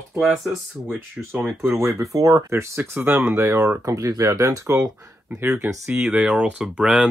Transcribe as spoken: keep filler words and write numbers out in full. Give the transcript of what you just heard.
Glasses, which you saw me put away before. There's six of them and they are completely identical. And here you can see they are also branded.